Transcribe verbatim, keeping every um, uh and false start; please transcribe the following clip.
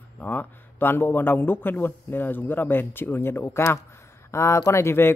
Đó, toàn bộ bằng đồng đúc hết luôn nên là dùng rất là bền, chịu được nhiệt độ cao. À, con này thì về.